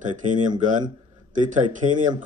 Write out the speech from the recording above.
Titanium gun. The titanium.